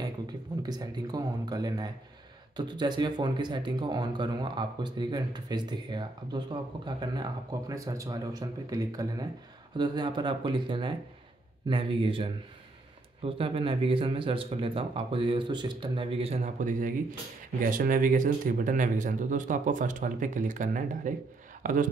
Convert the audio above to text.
iQOO के phone की setting को ऑन कर लेना है। तो जैसे मैं फ़ोन की सेटिंग को ऑन करूँगा आपको इस तरीके का इंटरफेस दिखेगा। अब दोस्तों आपको क्या करना है, आपको अपने सर्च वाले ऑप्शन पे क्लिक कर लेना है और दोस्तों यहाँ पर आपको लिख लेना है नेविगेशन। दोस्तों यहाँ पे नेविगेशन में सर्च कर लेता हूँ। आपको देखिए दोस्तों सिस्टम नेविगेशन आपको दिख जाएगी, gesture navigation, 3 button navigation. तो दोस्तों आपको फर्स्ट वाले पे क्लिक करना है डायरेक्ट। अब दोस्तों।